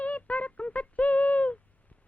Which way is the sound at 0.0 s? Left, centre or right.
Left.